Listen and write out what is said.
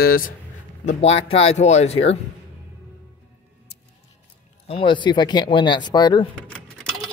Is the Black Tie Toys here. I'm going to see if I can't win that spider.